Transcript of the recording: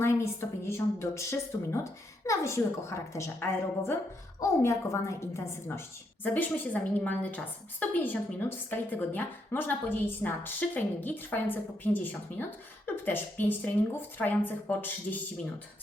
Najmniej 150 do 300 minut na wysiłek o charakterze aerobowym o umiarkowanej intensywności. Zabierzmy się za minimalny czas. 150 minut w skali tygodnia można podzielić na 3 treningi trwające po 50 minut lub też 5 treningów trwających po 30 minut.